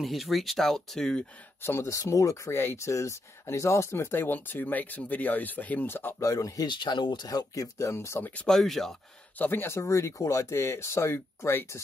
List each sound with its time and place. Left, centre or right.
0.0 s speech: centre
1.6 s speech: left
1.9 s speech: left
2.5 s speech: left
5.9 s speech: left
6.1 s speech: left
7.2 s speech: left
8.5 s speech: centre
9.4 s speech: left
9.8 s speech: left
10.6 s speech: left